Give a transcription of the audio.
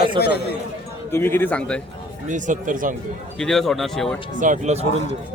तुम्ही किती सांगताय? मी 70 सांगतोय. कितीला सोडणार शेवट? 60ला सोडून देऊ.